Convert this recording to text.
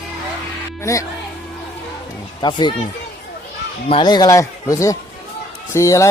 มานี่ กราฟิก หมายเลขอะไร ดูสิ สี่อะไร